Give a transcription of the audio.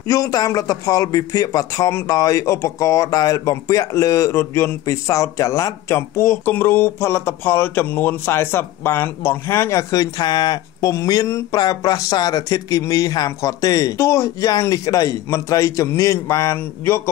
យោងតាមលទ្ធផលវិភាគបឋមដោយឧបករណ៍ដែលបំពាក់លើរថយន្តពិសោធន៍ចល័តចំពោះគំរូផលិតផលចំនួន40បានបង្ហាញឲ្យឃើញថាពុំមានប្រើប្រាស់សារធាតុគីមីហាមឃាត់ទេ។ ទោះយ៉ាងនេះក្តី មន្ត្រីជំនាញបានយកគ